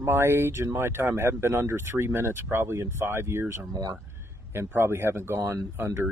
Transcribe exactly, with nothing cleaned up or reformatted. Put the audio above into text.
My age and my time, I haven't been under three minutes probably in five years or more, and probably haven't gone under.